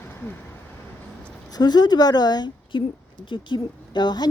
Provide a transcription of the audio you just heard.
서서지 마라. 한.